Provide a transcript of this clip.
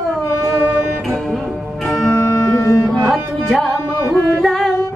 तुझ्या महुला.